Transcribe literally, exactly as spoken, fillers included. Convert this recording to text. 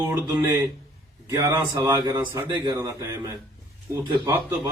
کوٹ دنے گیاراں، سوا گیاراں، ساڈھے گیاراں دا ٹائم ہے، اوتھے ودھ توں ودھ۔